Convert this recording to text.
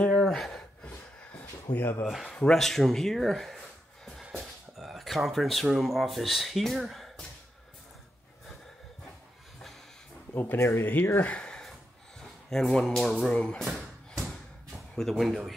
There. We have a restroom here, a conference room office here, open area here, and one more room with a window.